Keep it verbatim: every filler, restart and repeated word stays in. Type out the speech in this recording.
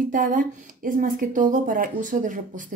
Es más que todo para uso de repostería.